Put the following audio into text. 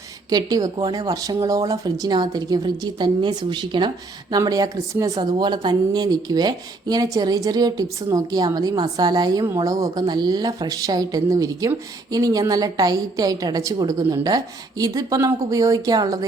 കെട്ടി വെക്കുവാണെങ്കിൽ വർഷങ്ങളോളം ഫ്രിഡ്ജിനകത്തിരിക്കും. ഫ്രിഡ്ജിൽ തന്നെ സൂക്ഷിക്കണം. നമ്മുടെ ആ ക്രിസ്മസ് അതുപോലെ തന്നെ നിൽക്കുവേ. ഇങ്ങനെ ചെറിയ ചെറിയ ടിപ്സ് നോക്കിയാൽ മതി. മസാലയും മുളകും ഒക്കെ നല്ല ഫ്രഷായിട്ട് എന്നും ഇരിക്കും. ഇനി ഞാൻ നല്ല ടൈറ്റായിട്ട് അടച്ചു കൊടുക്കുന്നുണ്ട്. ഇതിപ്പോൾ നമുക്ക് ഉപയോഗിക്കാനുള്ളത്.